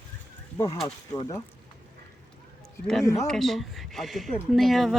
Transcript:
Багатство, да? Цвіли Та не гарно, а тепер Не.